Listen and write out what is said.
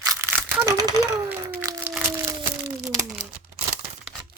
아, 너무 귀여워.